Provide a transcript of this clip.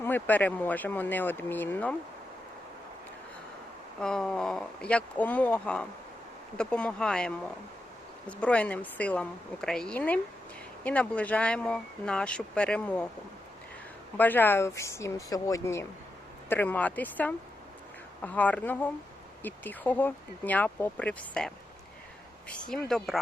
Ми переможемо неодмінно. Якомога допомагаємо Збройним силам України і наближаємо нашу перемогу. Бажаю всім сьогодні триматися, гарного і тихого дня попри все. Всім добра!